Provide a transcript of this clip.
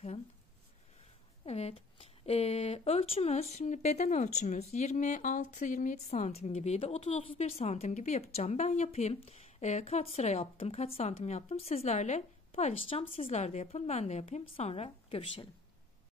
Bakın. Evet. Ölçümüz, şimdi beden ölçümüz 26-27 santim gibiydi. 30-31 santim gibi yapacağım. Ben yapayım. Kaç sıra yaptım, kaç santim yaptım sizlerle paylaşacağım. Sizler de yapın, ben de yapayım. Sonra görüşelim.